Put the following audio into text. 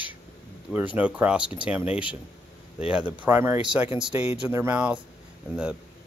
There's no cross-contamination. They had the primary second stage in their mouth and the